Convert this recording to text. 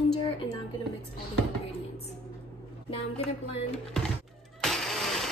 And now I'm gonna mix all the ingredients. Now I'm gonna blend.